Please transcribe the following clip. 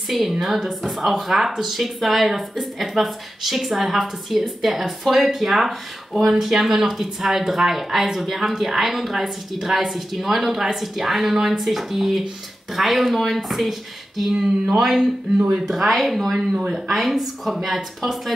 10, ne? Das ist auch Rad des Schicksal, das ist etwas Schicksalhaftes. Hier ist der Erfolg, ja. Und hier haben wir noch die Zahl 3. Also wir haben die 31, die 30, die 39, die 91, die 93, die 903, 901, kommt mir als Postleitzahl.